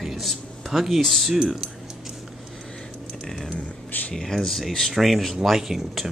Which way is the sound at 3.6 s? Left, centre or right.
Left.